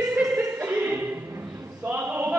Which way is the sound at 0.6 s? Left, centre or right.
Right.